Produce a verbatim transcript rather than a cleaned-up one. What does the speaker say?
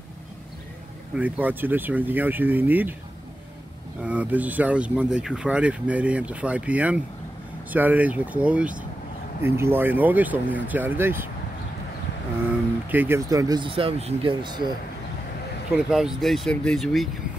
Any parts of this or anything else you may need. Uh, business hours Monday through Friday from eight A M to five P M Saturdays were closed in July and August, only on Saturdays. Um, can't get us done business hours. You can get us uh, twenty-five hours a day, seven days a week.